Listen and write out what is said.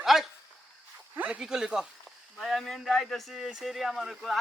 এই, কি করলি ক? ভাই, আমি এন্ডে আইতাছি, সেরি আমার।